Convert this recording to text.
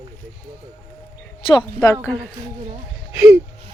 চ দরকার।